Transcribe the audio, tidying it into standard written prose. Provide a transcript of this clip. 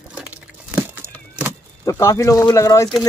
तो काफी लोगों को लग रहा है इसके अंदर।